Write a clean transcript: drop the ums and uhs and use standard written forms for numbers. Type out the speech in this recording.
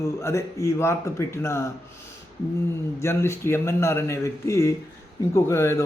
అదే ఈ వార్త పెట్టిన జర్నలిస్ట్ ఎంఎన్ఆర్ అనే వ్యక్తి ఇంకొక ఏదో.